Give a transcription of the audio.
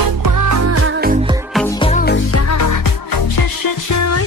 光，月桥下，这是。